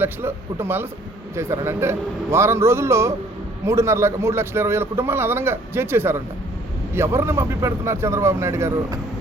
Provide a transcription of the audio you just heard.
లక్షల కుటుంబాలను చేశారంట. అంటే వారం రోజుల్లో 3,20,000 కుటుంబాలను అదనంగా చేర్చేశారంట. ఎవరిని మభ్య పెడుతున్నారు చంద్రబాబు నాయుడు గారు?